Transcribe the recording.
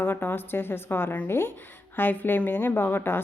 బాగా టాస్ చేసేసుకోవాలండి. High flame మీదనే బాగా టాస్.